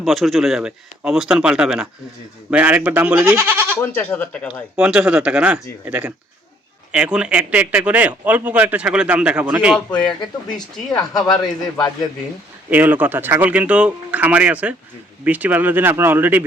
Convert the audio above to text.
বছর চলে যাবে, অবস্থান পাল্টাবে না। জি জি। ভাই আরেকবার দাম বলে দিই। 50,000 টাকা ভাই। 50,000 টাকা না? জি ভাই। এই দেখেন, এখন একটা একটা করে অল্প কয়েকটা ছাগলের দাম দেখাবো নাকি? অল্প, একে তো বৃষ্টি, আবার এই যে বাজলে দিন। এই হলো কথা। ছাগল কিন্তু খামারে আছে, বৃষ্টি বাদলের দিন আপনারা অলরেডি।